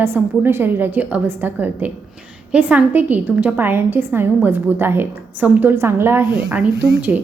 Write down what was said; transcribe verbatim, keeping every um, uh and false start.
संपूर्ण शरीराची अवस्था कळते. हे सांगते की तुमच्या पायांचे स्नायू मजबूत आहेत, समतोल चांगला आहे आणि तुमचे.